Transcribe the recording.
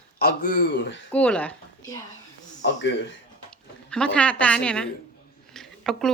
Agu. กู้เหรอ Yeah. Agu. เอามาทาตาเนี่ยนะ เอา glue.